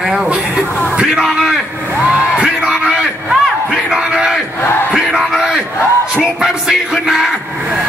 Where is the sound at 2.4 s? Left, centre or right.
Centre.